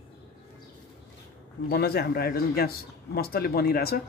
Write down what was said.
बन्न चाहिँ हाम्रो हाइड्रोजन ग्यास मस्तले बनिरहेछ।